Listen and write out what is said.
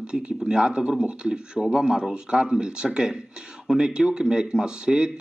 की बुनियाद पर मुख्तलिफ शोबा में रोजगार मिल सके। उन्हें क्यों कि महकमा सेहत।